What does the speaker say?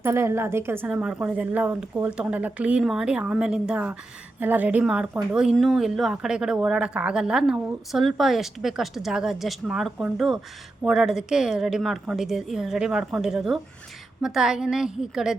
ಎಲ್ಲ ಅದೇ ಕೆಲಸನೇ ಮಾಡ್ಕೊಂಡಿದ್ದೆ. ಎಲ್ಲ ಒಂದು ಕೋಲು ತೊಗೊಂಡೆಲ್ಲ ಕ್ಲೀನ್ ಮಾಡಿ ಆಮೇಲಿಂದ ಎಲ್ಲ ರೆಡಿ ಮಾಡಿಕೊಂಡು, ಇನ್ನೂ ಎಲ್ಲೂ ಆ ಕಡೆ ಈ ಕಡೆ ಓಡಾಡೋಕ್ಕಾಗಲ್ಲ. ನಾವು ಸ್ವಲ್ಪ ಎಷ್ಟು ಬೇಕೋ ಅಷ್ಟು ಜಾಗ ಅಡ್ಜಸ್ಟ್ ಮಾಡಿಕೊಂಡು ಓಡಾಡೋದಕ್ಕೆ ರೆಡಿ ಮಾಡ್ಕೊಂಡಿರೋದು. ಮತ್ತು ಹಾಗೆಯೇ ಈ ಕಡೆ.